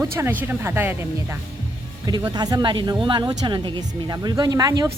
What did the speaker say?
5,000원 실은 받아야 됩니다. 그리고 5마리는 55,000원 되겠습니다. 물건이 많이 없.